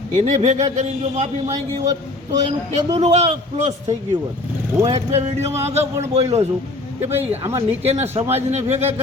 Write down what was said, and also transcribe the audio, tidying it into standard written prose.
એને ભેગા કરીને જો માફી માંગી હોત તો એનું કેદુનું આ ક્લોઝ થઈ ગયું હોત. હું એક બે વિડીયોમાં અગાઉ પણ બોલ્યો છું કે ભાઈ, આમાં નીચેના સમાજને ભેગા.